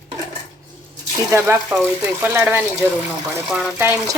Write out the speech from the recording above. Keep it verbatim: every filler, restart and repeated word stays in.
સીધા બાફવા હોય તો એ પલાળવાની જરૂર ન પડે, પણ ટાઈમ છે.